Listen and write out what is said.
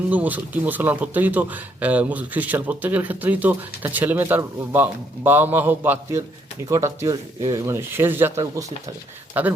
হিন্দু কি মুসলমান প্রত্যেকেই তো, খ্রিস্টান প্রত্যেকের ক্ষেত্রেই তো তার ছেলে মেয়ে তার বাবা মা হোক বা আত্মীয়ের নিকট আত্মীয়র মানে শেষ যাত্রায় উপস্থিত থাকে, তাদের।